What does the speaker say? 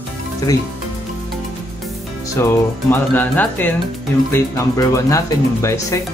3. So, kung matandaan natin, yung plate number 1 natin, yung bisect.